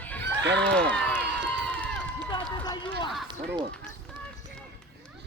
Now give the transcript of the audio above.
Хорош. Хорош.